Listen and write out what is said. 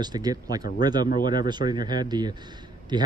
To get like a rhythm or whatever sort of in your head? Do you